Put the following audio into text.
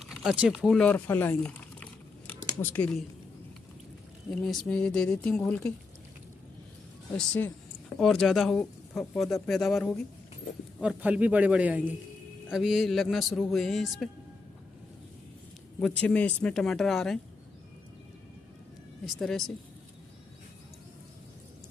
अच्छे फूल और फल आएंगे। उसके लिए ये मैं इसमें ये दे देती हूँ घोल के, इससे और ज़्यादा हो पौधा पैदावार होगी और फल भी बड़े बड़े आएंगे। अभी ये लगना शुरू हुए हैं इस पर, गुच्छे में इसमें टमाटर आ रहे हैं इस तरह से।